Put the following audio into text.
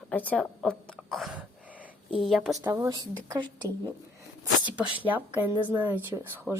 А ця отак. І я поставила сюди картину. Це типа шляпка, я не знаю, чи схоже.